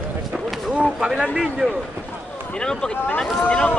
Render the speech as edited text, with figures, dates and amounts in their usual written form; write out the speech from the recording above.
Tú, pabila el niño. Tíralo un poquito, tíralo.